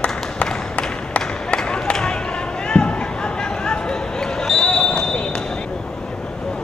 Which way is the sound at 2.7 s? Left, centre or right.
Centre.